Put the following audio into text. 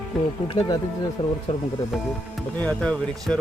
कुठल्या जातीचे सर्व वृक्षारोपण करायला पाहिजे? नाही, आता.